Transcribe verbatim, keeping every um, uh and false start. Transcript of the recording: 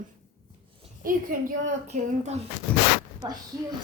İlk önce ayaklarından başlıyoruz.